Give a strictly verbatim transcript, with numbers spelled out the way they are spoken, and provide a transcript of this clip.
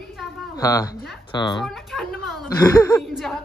Ha, tamam. Sonra kendim ağladım.